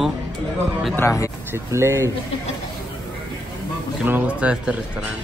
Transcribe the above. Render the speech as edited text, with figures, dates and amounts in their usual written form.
Me traje Chick-fil-A, porque no me gusta este restaurante.